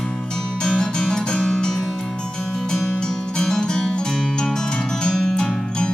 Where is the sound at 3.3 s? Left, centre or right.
Centre.